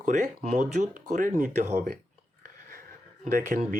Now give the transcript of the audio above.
করে মজুত করে নিতে হবে। দেখেন।